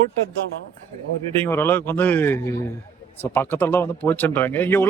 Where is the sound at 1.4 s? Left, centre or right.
Centre.